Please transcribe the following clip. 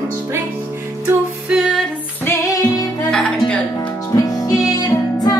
Sprich du für das Leben. Sprich jeden Tag.